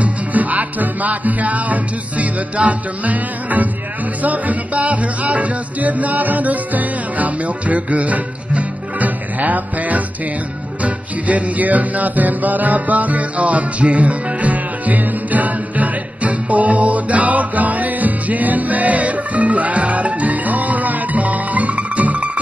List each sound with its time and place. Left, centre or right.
0.0 s music: right